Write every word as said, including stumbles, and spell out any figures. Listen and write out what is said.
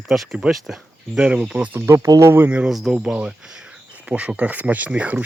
Пташки, бачите, дерево просто до половини роздовбали в пошуках смачних.